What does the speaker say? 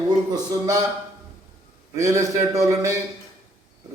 ఊరికి వస్తున్నా real estate వాళ్ళని.